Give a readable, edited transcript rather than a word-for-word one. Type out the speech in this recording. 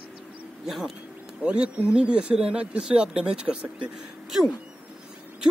यहाँ पे, और ये कोहनी भी ऐसे रहना जिससे आप डैमेज कर सकते हैं। क्यों?